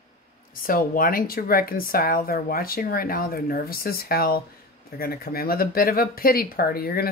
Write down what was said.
So wanting to reconcile. They're watching right now. They're nervous as hell. They're going to come in with a bit of a pity party. You're going to